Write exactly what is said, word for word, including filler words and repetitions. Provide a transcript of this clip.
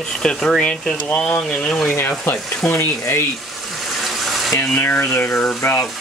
To three inches long, and then we have like twenty-eight in there that are about